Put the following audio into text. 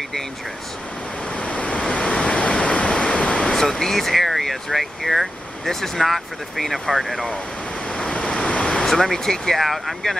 Dangerous. So these areas right here, this is not for the faint of heart at all. So let me take you out. I'm gonna